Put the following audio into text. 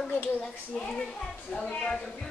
Good Lexi.